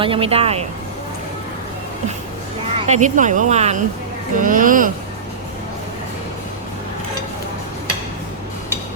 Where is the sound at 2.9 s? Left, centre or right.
Right.